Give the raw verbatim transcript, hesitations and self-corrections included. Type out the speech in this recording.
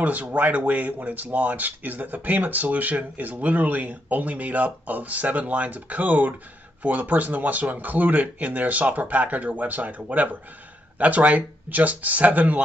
Notice right away when it's launched is that the payment solution is literally only made up of seven lines of code for the person that wants to include it in their software package or website or whatever. That's right, just seven lines.